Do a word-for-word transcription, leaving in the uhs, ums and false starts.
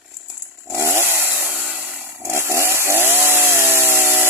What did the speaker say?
(no speech)